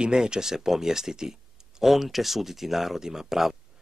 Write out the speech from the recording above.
I neće se pomjestiti. On će suditi narodima pravo.